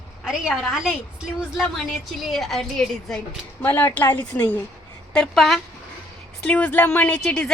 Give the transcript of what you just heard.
अरे यार, आलंय स्लीव्जला मण्याची आली आहे डिझाईन. मला वाटलं आलीच नाही आहे. तर पहा, स्लीव्जला मण्याची डिझाईन.